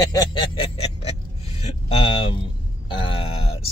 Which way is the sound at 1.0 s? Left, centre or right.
Left.